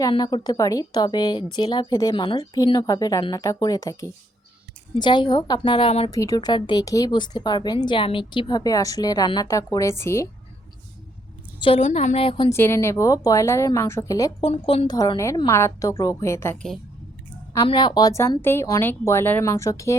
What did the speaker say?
রান্না করতে পারি, তবে জেলা ভেদে মানুষ ভিন্নভাবে রান্নাটা করে থাকে। যাই হোক, আপনারা আমার ভিডিওটা দেখেই বুঝতে পারবেন যে আমি কিভাবে আসলে রান্নাটা করেছি। চলুন আমরা এখন জেনে নেব ব্রয়লারের মাংস খেলে কোন কোন ধরনের মারাত্মক রোগ হয়ে থাকে। আমরা অজান্তেই অনেক ব্রয়লারের মাংস খেয়ে